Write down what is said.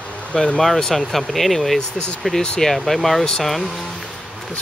By the Marusan company. Anyways, this is produced, yeah, by Marusan. This